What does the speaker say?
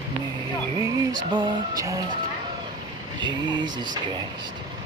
Mary's boy child, Jesus Christ.